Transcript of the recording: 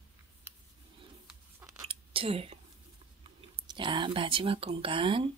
둘. 자, 마지막 공간.